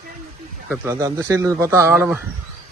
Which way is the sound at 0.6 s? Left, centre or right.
Centre.